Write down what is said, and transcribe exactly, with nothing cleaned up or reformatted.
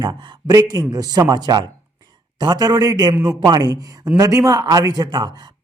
Breaking સમાચાર. ધાતરવડી ડેમનું પાણી નદીમાં આવી જતા.